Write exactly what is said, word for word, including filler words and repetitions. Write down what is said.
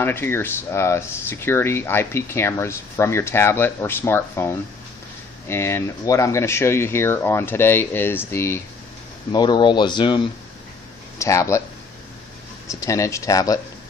Monitor your uh, security I P cameras from your tablet or smartphone. And what I'm gonna show you here on today is the Motorola Xoom tablet. It's a ten inch tablet.